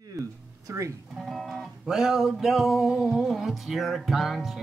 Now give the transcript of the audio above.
2, 3. Well, don't your conscience.